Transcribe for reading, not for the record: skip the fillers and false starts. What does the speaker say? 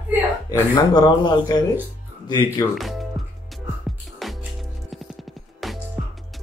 എണ്ണം കുറവുള്ള ആൾക്കാര് ജയിക്കുള്ളൂ.